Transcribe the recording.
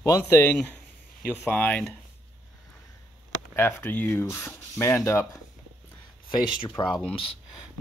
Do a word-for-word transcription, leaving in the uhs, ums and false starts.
One thing you'll find after you've manned up, faced your problems,